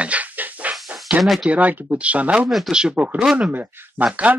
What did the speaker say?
Και ένα κεράκι που τους ανάβουμε, τους υποχρεώνουμε να κάνουν.